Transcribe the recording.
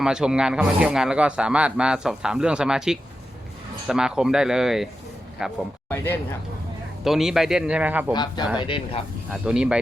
มาชมงานเข้ามาเที่ยวงานแล้วก็สามารถมาสอบถามเรื่องสมาชิก สมาคมได้เลยครับผม ไบเดนครับ ตัวนี้ไบเดนใช่ไหมครับผม ครับเจ้าไบเดนครับ ตัวนี้ไบ